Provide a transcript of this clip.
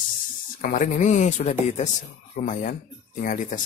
Kemarin ini sudah dites lumayan, tinggal dites.